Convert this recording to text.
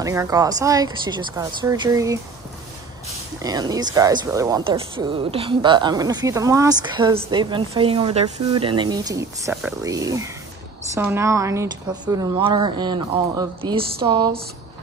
Letting her go outside because she just got surgery. And these guys really want their food, but I'm gonna feed them last because they've been fighting over their food and they need to eat separately. So now I need to put food and water in all of these stalls.